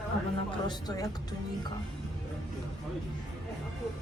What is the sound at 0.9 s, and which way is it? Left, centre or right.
Speech, centre.